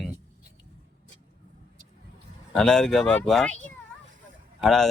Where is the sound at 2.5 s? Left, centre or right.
Centre.